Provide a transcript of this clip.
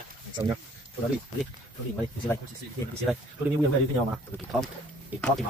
စညါ ချိုလီၤလံ ချိလံ ဝဲ စံလံ စံလံ ချိလံမ့ၢ်ဝံၤဝဲသ့ၣ်ညါမး ပကက့ၤထီ က့ၤထီက့ၤမး.